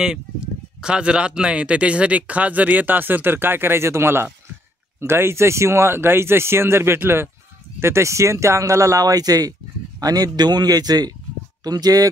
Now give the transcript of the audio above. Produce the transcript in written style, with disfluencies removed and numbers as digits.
खाज राहत नाही. तर त्याच्यासाठी खाज जर येत असेल तर काय करायचं तुम्हाला, गाईचं शेण जर भेटलं तर ते शेण त्या अंगाला लावायचं आहे आणि धुवून घ्यायचं आहे. तुमचे.